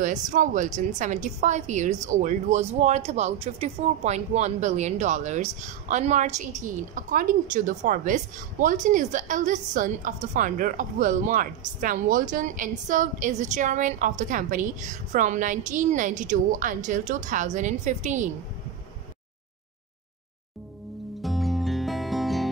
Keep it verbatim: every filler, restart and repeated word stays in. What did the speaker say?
S Rob Walton, seventy-five years old, was worth about fifty-four point one billion dollars on March eighteenth. According to the Forbes, Walton is the eldest son of the founder of Walmart, Sam Walton, and served as the chairman of the company from nineteen ninety-two until two thousand fifteen.